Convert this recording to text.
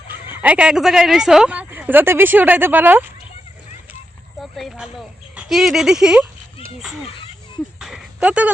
এক এক জায়গায় রইছো যাতে বেশি উঠাইতে পারো। ততই ভালো। কি রে দেখি কত।